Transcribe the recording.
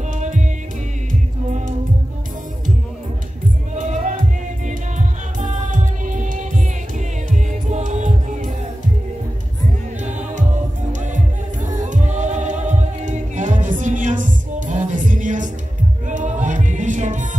All the seniors, all the seniors, Archbishop.